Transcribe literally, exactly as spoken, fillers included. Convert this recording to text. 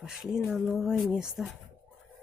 Пошли на новое место.